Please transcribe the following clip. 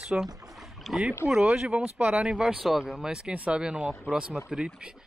E por hoje vamos parar em Varsóvia, mas quem sabe numa próxima trip.